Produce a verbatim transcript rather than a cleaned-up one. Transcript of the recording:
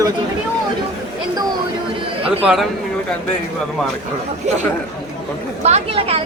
എവിടെയോ ഒരു എന്തോ ഒരു ഒരു അത് പടം നിങ്ങൾ കണ്ടു കഴിയുമ്പോൾ അത് മാറിക്കോളും. ബാക്കിയുള്ള.